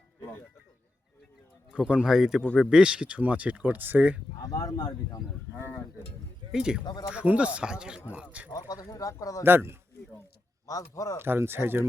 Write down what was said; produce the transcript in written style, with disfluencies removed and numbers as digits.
খোকন ভাই ইতিপূর্বে বেশ কিছু মাছ হিট করছে। এই যে সুন্দর সাইজের মাছ, দারুণ দারুণ সাইজের।